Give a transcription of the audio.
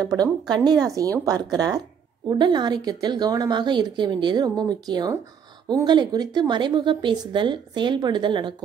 எனப்படும் கன்னிராசியும் பார்க்கிறார். உடல் ஆரோக்கியத்தில் கவனமாக இருக்க வேண்டியது ரொம்ப முக்கியம். உங்களை குறித்து மறைமுக பேசுதல், செயல்படுதல் நடக்கும்.